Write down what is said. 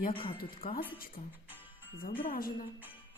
Яка тут казочка зображена?